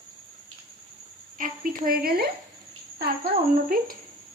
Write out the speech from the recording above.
এক পিঠ হয়ে গেলে তারপর অন্য পিঠ।